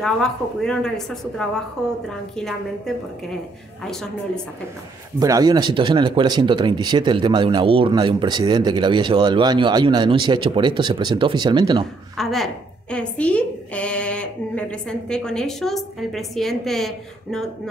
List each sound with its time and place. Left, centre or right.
0.0 s a woman's voice: centre
5.2 s speech: centre
12.2 s a woman's voice: centre